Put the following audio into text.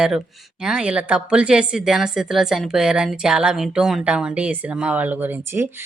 ఇలా తప్పులు చేసి దీనస్థితిలో చనిపోయారని చాలా వింటూ ఉంటామండి ఈ సినిమా వాళ్ళ గురించి.